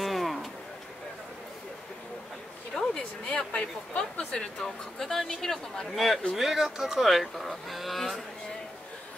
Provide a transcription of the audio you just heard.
広いですね。やっぱりポップアップすると格段に広くなるね、上が高いからね。ですね。